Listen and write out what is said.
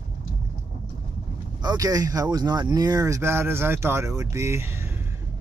Okay, that was not near as bad as I thought it would be.